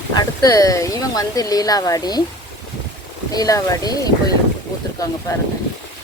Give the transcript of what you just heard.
அடுத்து இவங்க வந்து லீலாவாடி இப்போ இதுக்கு பூத்துருக்காங்க பாருங்கள்.